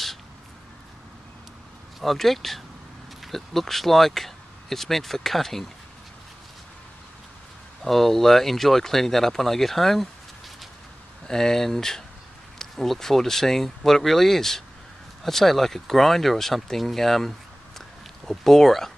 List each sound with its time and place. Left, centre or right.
2.0 s speech: centre
7.8 s speech: centre
11.2 s speech: centre
17.7 s a sound: centre